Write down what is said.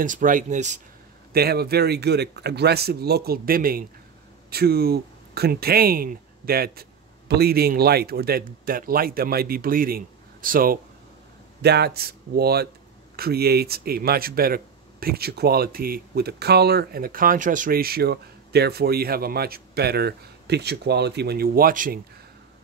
Brightness. They have a very good aggressive local dimming to contain that bleeding light or that light that might be bleeding. So that's what creates a much better picture quality with the color and the contrast ratio. Therefore, you have a much better picture quality when you're watching.